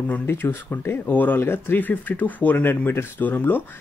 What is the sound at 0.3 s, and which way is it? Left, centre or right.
Speech, left.